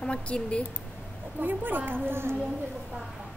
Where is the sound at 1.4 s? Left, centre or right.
Right.